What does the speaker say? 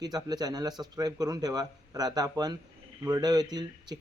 नक्कीच आपल्या चॅनलला सबस्क्राईब करून ठेवा. तर आता आपण मुरडव येथील.